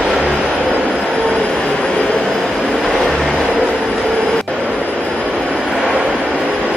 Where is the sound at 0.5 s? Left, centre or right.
Right.